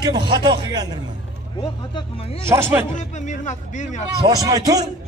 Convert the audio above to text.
Xato qilgandirman. O xato qilmang. Shoshmay tur. Mehnat qilib bermayapsiz. Shoshmay tur.